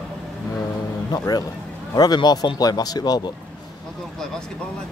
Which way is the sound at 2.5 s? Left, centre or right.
Left.